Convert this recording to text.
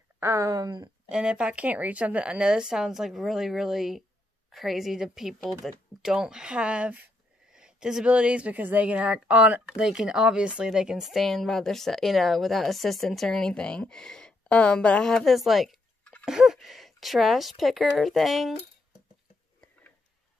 And if I can't reach something, I know this sounds like really, really crazy to people that don't have disabilities, because they can act on, they can obviously, they can stand by themselves, you know, without assistance or anything. But I have this like trash picker thing.